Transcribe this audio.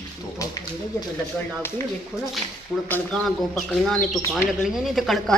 دھپ جدوں لگن لگ پئی نا، ویکھو نا، ہن کنکاں اگوں پکنیاں نیں، دھپاں لگنیاں نیں تے کنکاں۔